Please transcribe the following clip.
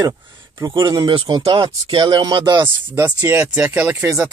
Procura nos meus contatos, que ela é uma das tietes, é aquela que fez a